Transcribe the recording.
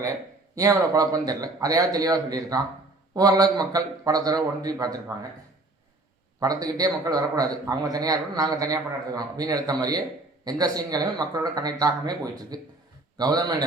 ஏன் அவ்வளோ குழப்பம்னு தெரியல. அதையாவது தெளிவாக சொல்லியிருக்கான். ஓரளவுக்கு மக்கள் படத்தோட ஒன்றி பார்த்துருப்பாங்க. படத்துக்கிட்டே மக்கள் வரக்கூடாது, அவங்க தனியாக இருக்கணும், நாங்கள் தனியாக படம் எடுத்துக்கிறோம் அப்படின்னு எடுத்த மாதிரியே எந்த சீன்களுமே மக்களோட கனெக்ட் ஆகாமே போயிட்டுருக்கு. கௌதம்.